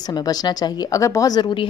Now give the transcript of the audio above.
हमें बचना चाहिए। अगर बहुत ज़रूरी।